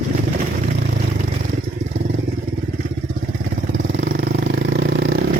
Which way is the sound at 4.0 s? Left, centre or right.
Right.